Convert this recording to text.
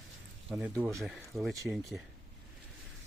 Вони дуже величенькі.